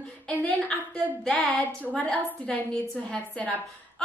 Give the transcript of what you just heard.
And then after that, what else did I need to have set up?